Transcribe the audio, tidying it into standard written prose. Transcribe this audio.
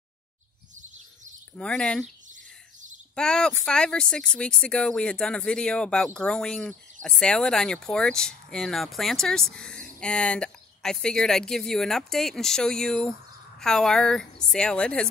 Good morning. About 5 or 6 weeks ago, we had done a video about growing a salad on your porch in planters, and I figured I'd give you an update and show you how our salad has